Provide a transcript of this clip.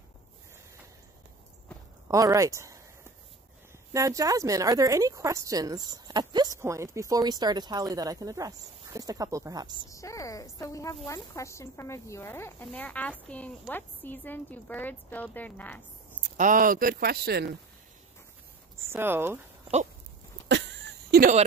All right. Now, Jasmine, are there any questions at this point before we start a tally that I can address? Just a couple, perhaps. Sure. So we have one question from a viewer, and they're asking, what season do birds build their nests? Oh, good question. So, oh, you know what?